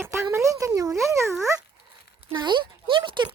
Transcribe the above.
ตังค์มาเล่นกันอยู่แล้วเหรอ ไหน นี่ไปเก็บ